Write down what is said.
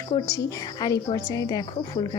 করছি। আর এই পর্যায়ে দেখো ফুল।